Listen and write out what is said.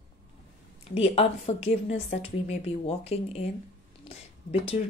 The unforgiveness that we may be walking in, bitterness.